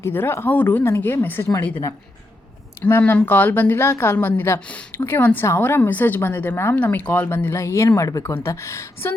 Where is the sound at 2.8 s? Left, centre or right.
Left.